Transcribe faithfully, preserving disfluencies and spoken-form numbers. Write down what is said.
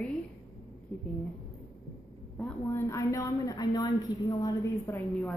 Keeping that one. I know I'm gonna, I know I'm keeping a lot of these, but I knew I